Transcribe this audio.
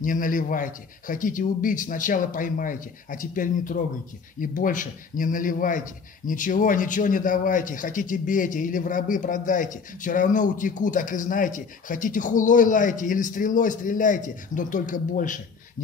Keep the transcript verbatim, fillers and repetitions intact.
Не наливайте. Хотите убить, сначала поймайте, а теперь не трогайте. И больше не наливайте. Ничего, ничего не давайте. Хотите бейте или в рабы продайте. Все равно утеку, так и знайте. Хотите хулой лайте или стрелой стреляйте, но только больше.